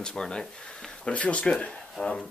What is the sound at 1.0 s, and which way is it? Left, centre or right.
Speech, left.